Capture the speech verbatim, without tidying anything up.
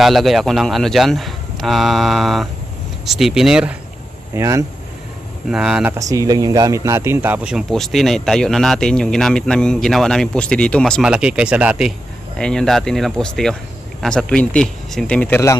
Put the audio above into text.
Lalagay ako ng ano dyan, ah, stiffener. Ayan, na nakasilang yung gamit natin. Tapos yung poste na tayo na natin, yung ginamit namin, ginawa namin poste dito, mas malaki kaysa dati. Ayan yung dati nilang poste, oh. Nasa twenty centimeter lang.